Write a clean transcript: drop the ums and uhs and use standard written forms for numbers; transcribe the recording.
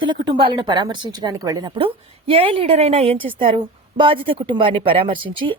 కుటుంబాలను పరామర్శించడానికి వెళ్లినప్పుడు ఏ లీడర్ అయినా ఏం చేస్తారు? బాధిత కుటుంబాన్ని పరామర్శించి